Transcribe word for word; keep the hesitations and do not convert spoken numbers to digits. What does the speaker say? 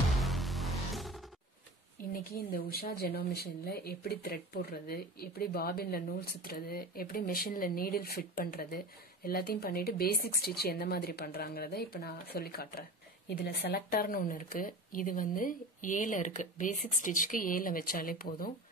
இன்னைக்கு இந்த உஷா ஜெனோ மிஷினில் எப்படி த்ரெட் போடுறது, எப்படி பாபின்ல நூல் சுற்றுறது, எப்படி மிஷினில் நீடில் ஃபிட் பண்ணுறது எல்லாத்தையும் பண்ணிட்டு பேசிக் ஸ்டிச் எந்த மாதிரி பண்ணுறாங்கிறத இப்போ நான் சொல்லி காட்டுறேன். இதில் செலக்டர்னு ஒன்று இருக்குது. இது வந்து ஏல இருக்குது. பேசிக் ஸ்டிச்சுக்கு ஏல வச்சாலே போதும்.